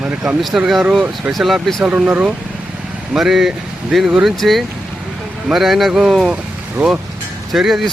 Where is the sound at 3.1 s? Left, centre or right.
Centre.